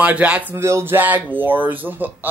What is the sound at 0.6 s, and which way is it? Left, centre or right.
Speech, right.